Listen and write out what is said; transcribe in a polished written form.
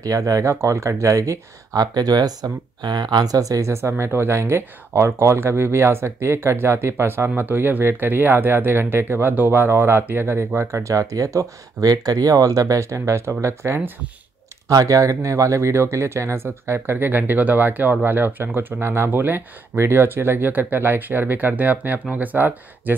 किया जाएगा, call cut जाएगी, आपके जो है आंसर सही से सबमिट हो जाएंगे। और कॉल कभी भी आ सकती है, कट जाती है, परेशान मत होइए, वेट करिए। आधे आधे घंटे के बाद दो बार और आती है, अगर एक बार कट जाती है तो वेट करिए। All the best and best of luck friends. आगे आने वाले वीडियो के लिए चैनल सब्सक्राइब करके घंटी को दबा के ऑल वाले ऑप्शन को चुनना ना भूलें। वीडियो अच्छी लगी हो कृपया लाइक शेयर भी कर दें अपने अपनों के साथ।